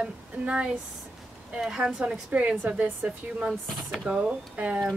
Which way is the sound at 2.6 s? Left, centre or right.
Right.